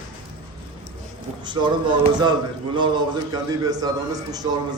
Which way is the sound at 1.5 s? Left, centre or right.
Centre.